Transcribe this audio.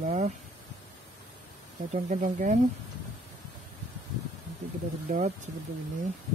Kita congken-congken. Nanti kita sedot seperti ini.